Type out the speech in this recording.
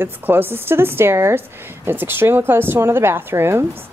It's closest to the stairs. It's extremely close to one of the bathrooms.